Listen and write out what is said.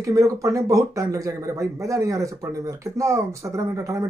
कि मेरे को पढ़ने में बहुत टाइम लग जाएगा मेरे भाई, मजा नहीं आ रहा है पढ़ने में यार। कितना 17 मिनट 18 मिनट।